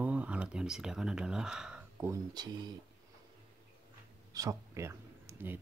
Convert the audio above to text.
Alat yang disediakan adalah kunci sok ya.